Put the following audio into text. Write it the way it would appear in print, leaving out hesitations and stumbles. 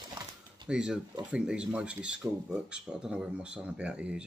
These are, I think these are mostly school books, but I don't know whether my son will be able to use.